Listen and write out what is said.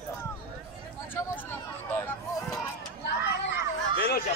Facciamoci la foto, la foto, la foto. Veloce.